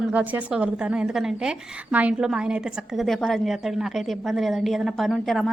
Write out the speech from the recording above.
చేసుకోగలుగుతాను. ఎందుకనంటే మా ఇంట్లో మా ఆయన అయితే చక్కగా దీపారాధన చేస్తాడు, నాకైతే ఇబ్బంది లేదండి. ఏదైనా పని ఉంటే రమా.